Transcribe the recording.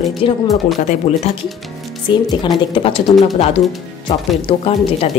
যেরকম আমরা কলকাতায় বলে থাকি সেম। এখানে দেখতে পাচ্ছ তোমরা দাদু চপের দোকান, যেটা।